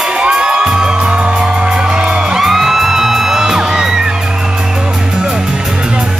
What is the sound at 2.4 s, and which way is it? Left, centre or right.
Music, centre.